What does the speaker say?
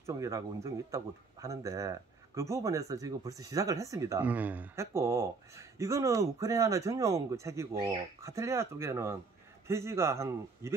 종이라고 운동이 있다고 하는데 그 부분에서 지금 벌써 시작을 했습니다. 네. 했고 이거는 우크라이나 전용 그 책이고 카틀레야 쪽에는 페이지가 한